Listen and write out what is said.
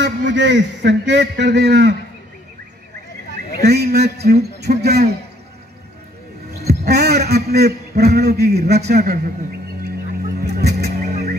आप मुझे संकेत कर देना, कहीं मैं छुप जाऊं और अपने प्राणों की रक्षा कर सकूं।